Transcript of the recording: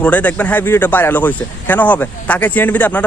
পুরোটাই দেখবেন। হ্যাঁ, ভিডিওটা ভাইরাল হয়েছে, কেন হবে তাকে চিনেন বিধে আপনারা।